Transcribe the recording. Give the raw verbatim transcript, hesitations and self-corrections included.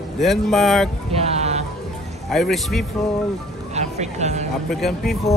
Denmark, Yeah. Irish people, African. African people.